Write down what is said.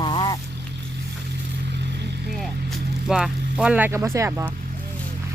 แซ่บ บ่อ่อนไรก็บ่แซ่บบ่ เออ